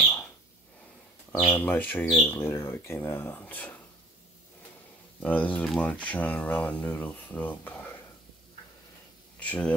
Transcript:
I might show you guys later how it came out. This is Maruchan ramen noodle soup.